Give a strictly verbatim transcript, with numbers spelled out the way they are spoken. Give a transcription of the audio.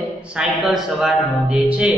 Cycle સવાર નોંધે છે.